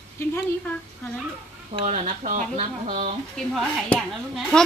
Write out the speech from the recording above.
กินแค่นี้พอพอแล้วลูก พอแล้วนับทองนับทอง กินพอหายอย่างแล้วลูกนะ